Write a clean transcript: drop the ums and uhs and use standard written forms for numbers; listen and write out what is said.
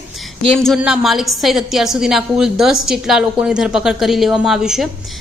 Game ઝોનના માલિક સહિત અત્યાર સુધીના કુલ 10 જેટલા લોકોની ધરપકડ કરી લેવામાં આવી છે.